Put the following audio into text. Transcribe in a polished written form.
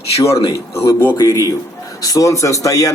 Чорний глибокий рів. Сонце встає.